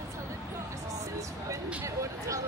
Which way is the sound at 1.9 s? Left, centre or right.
Right.